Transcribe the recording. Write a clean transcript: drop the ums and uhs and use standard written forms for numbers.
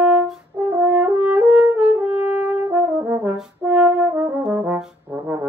(no speech)